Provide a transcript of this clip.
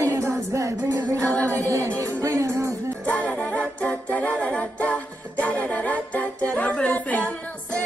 Bring that bounce back, bring that bounce back, bring that bounce back. Y'all better sing.